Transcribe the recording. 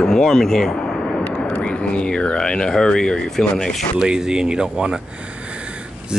Warm in here. The reason you're in a hurry or you're feeling extra lazy and you don't want to.